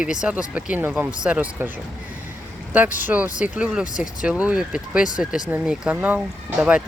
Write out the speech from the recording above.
Сяду спокійно, вам все розкажу. Так що всіх люблю, всіх цілую, підписуйтесь на мій канал. Давайте.